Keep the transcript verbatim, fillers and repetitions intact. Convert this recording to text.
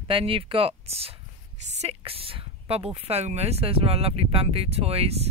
Then you've got six bubble foamers. Those are our lovely bamboo toys.